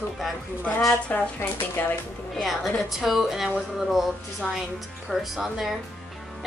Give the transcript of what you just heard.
Tote bag, pretty much. That's what I was trying to think of. I can think of Yeah, like a tote and then with a little designed purse on there.